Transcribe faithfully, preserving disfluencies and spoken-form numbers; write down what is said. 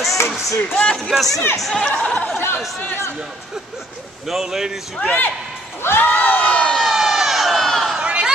Pink suits. The best suits. No. No, ladies, you got.